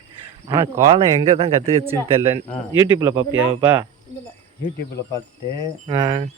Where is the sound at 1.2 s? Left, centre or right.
Centre.